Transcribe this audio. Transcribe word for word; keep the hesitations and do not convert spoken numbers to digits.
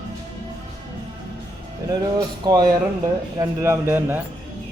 പിന്നെ ഒരു സ്ക്വയർ ഉണ്ട്, രണ്ട് ഗ്രാമിന്റെ തന്നെ.